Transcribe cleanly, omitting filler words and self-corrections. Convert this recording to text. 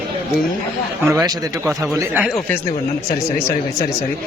আমরা ভাইয়ের সাথে একটু কথা বলি। ও ফেস নেব না, sorry sorry sorry ভাই, সরি সরি।